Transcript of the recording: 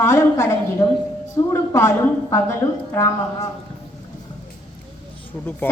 காலம் கடந்திடும் சூடு பாலும் பகலும் ராமமாம். சுடு.